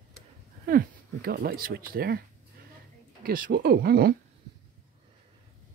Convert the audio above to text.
We've got a light switch there. Guess what? Oh, hang on.